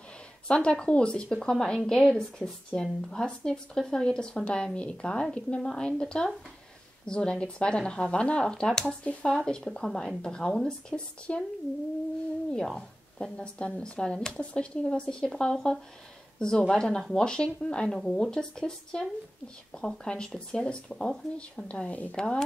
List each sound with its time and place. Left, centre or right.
0.5 s speech: centre
12.5 s a woman's voice: centre
13.6 s speech: centre